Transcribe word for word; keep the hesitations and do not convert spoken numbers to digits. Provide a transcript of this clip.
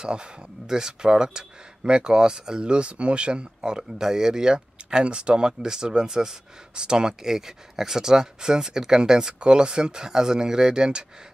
Of this product may cause a loose motion or diarrhea and stomach disturbances, stomach ache, et cetera. Since it contains colocynth as an ingredient,